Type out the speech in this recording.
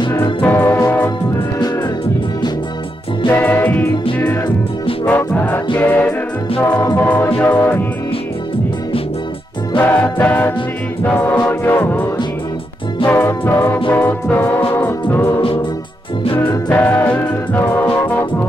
スポーツに青春をかけるのも良いし、私のように細々と歌うのも。